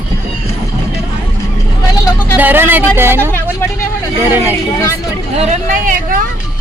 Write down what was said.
धरण आहे तिथे, आहे ना? धरण आहे खूप मस्त. धरण नाही आहे ग.